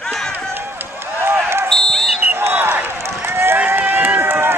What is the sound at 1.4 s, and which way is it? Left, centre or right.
Basketball bounce, right.